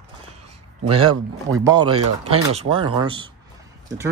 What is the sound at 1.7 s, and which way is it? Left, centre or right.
Speech, centre.